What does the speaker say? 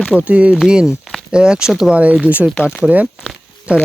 প্রতিদিন 100 বার এই দুরূদ শরীফ পাঠ করে, তাহলে।